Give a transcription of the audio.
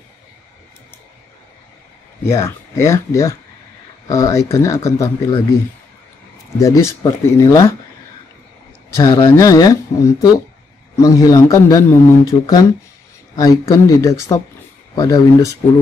Ya, dia ikonnya akan tampil lagi. Jadi seperti inilah caranya ya untuk menghilangkan dan memunculkan icon di desktop pada Windows 10.